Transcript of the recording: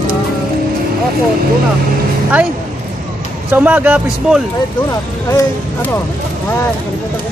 Ako, Duna. Ay, sa umaga, fishball. Ay, Duna. Ay, ano? Ah, nakalimutan ko.